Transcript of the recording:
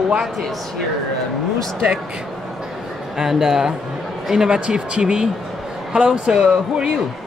What is here? Mustek and Innovative TV. Hello, so who are you?